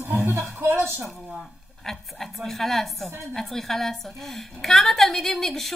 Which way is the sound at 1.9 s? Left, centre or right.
Centre.